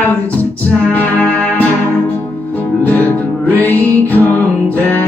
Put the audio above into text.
It's time. Let the rain come down.